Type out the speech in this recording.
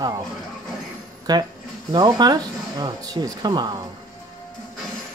Oh. Okay. No punish? Oh, jeez, come on.